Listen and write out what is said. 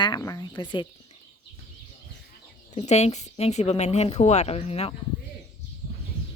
น้ำมาเพื่อเสร็จ ถึงใจยังสิบ่แม่นเฮือนครัวดอกเนาะ